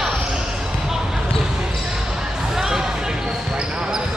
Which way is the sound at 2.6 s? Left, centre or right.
Centre.